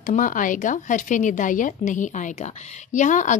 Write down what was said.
आएगा, हर्फ़ निदाइया नहीं आएगा। यहाँ।